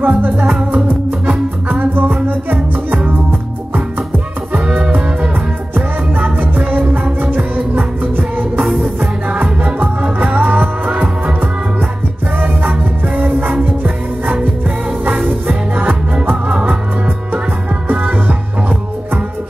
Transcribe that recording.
Brother down, I'm gonna get you. Dread, natty dread, natty dread, natty dread, dread on the ball, y'all. Natty dread, natty dread, natty dread, natty dread, natty dread on the ball. King Kong.